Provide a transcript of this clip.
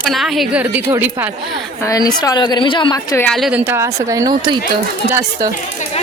पण आहे गर्दी थोडीफार आणि स्टॉल वगैरे. मी जेव्हा मागच्या वेळी आले होते ना, तेव्हा असं काही नव्हतं इथं जास्त.